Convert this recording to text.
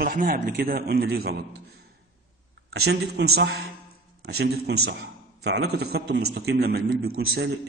شرحناها قبل كده، قلنا ليه غلط. عشان دي تكون صح، فعلاقة الخط المستقيم لما الميل بيكون سالب.